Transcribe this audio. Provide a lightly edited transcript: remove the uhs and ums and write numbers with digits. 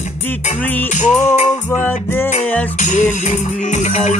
The tree over there splendidly.